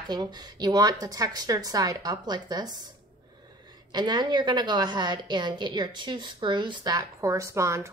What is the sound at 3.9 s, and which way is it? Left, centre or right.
A woman's voice, right.